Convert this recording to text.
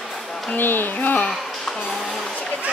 Ni, ha.